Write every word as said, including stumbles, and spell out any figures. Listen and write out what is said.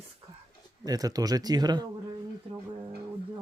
Это тоже тигра. Не трогай, не трогай.